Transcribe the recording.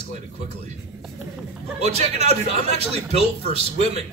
Escalated quickly. Well, check it out, dude. I'm actually built for swimming.